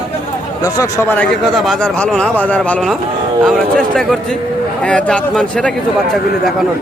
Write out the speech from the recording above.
দর্শক, সবার আগে কথা, বাজার ভালো না, বাজার ভালো না। আমরা চেষ্টা করছি জাতমান সেটা কিছু বাচ্চাগুলি দেখানোর।